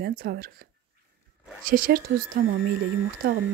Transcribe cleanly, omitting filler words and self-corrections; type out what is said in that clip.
Çalırıq. Şəkər tozu tamamilə yumurta ağının.